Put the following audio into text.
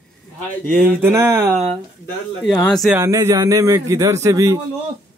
ये इतना यहाँ से आने जाने में किधर से भी।